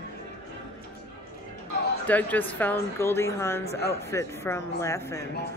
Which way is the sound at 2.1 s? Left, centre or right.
Centre.